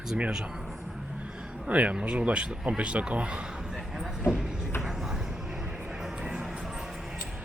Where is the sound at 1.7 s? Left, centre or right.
Right.